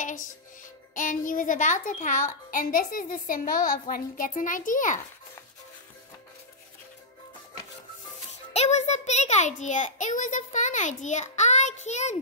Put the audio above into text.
And he was about to pout, and this is the symbol of when he gets an idea. It was a big idea. It was a fun idea. I can